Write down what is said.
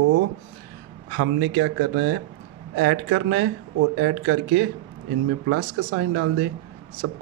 हमने क्या करना है, ऐड करना है और ऐड करके इनमें प्लस का साइन डाल दें सब।